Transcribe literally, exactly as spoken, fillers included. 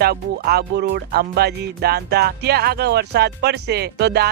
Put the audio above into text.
Abu, Abu road, Ambaji, Danta, ત્યાં આગળ વરસાદ પડશે. તો.